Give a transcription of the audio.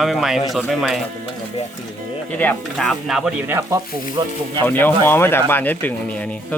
ใหม่ๆสดๆใหม่ ที่แบบหนาหนาพอดีนะครับเพราะปรุงรสปรุง ๆข้าวเหนียวห่อมาจากบ้านยายตึงเนี่ยนี่.